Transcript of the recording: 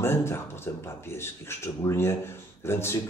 Dokumentach potem papieskich, szczególnie w encyklice.